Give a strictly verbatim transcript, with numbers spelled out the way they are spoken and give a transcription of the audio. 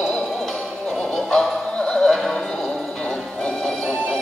あろう。